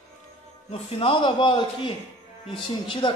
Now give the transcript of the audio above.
No final da bola aqui, em sentido a